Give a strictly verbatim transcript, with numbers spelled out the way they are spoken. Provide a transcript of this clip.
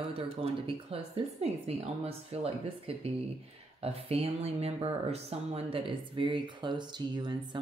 They're going to be close. This makes me almost feel like this could be a family member or someone that is very close to you in some